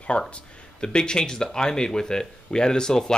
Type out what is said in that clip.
Parts. The big changes that I made with it, we added this little